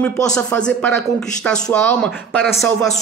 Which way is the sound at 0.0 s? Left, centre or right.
Centre.